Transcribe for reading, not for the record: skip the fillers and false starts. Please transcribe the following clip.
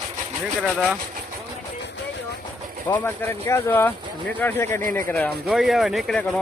નીકળે તો કોમેન્ટ કરીને કહેજો, નીકળશે કે નહીં નીકળે. આમ જોઈએ હવે નીકળે કે.